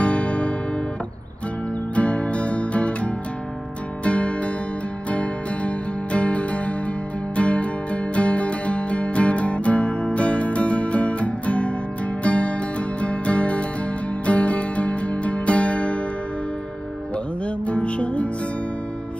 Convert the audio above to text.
While the moon shines